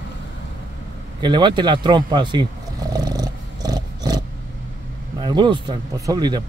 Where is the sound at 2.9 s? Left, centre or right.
Centre.